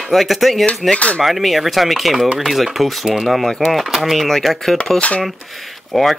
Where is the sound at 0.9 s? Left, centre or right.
Left.